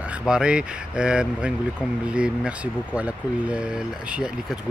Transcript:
اخباري. نبغي نقول لكم بلي merci beaucoup على كل الأشياء اللي كتقول.